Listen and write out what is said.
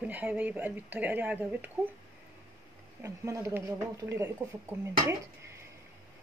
يا حبايب قلبي الطريقة دي عجبتكم، أتمنى تجربوها وتقولي رأيكم في الكومنتات.